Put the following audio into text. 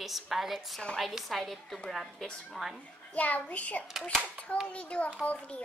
This palette, so I decided to grab this one. Yeah, we should totally do a whole video.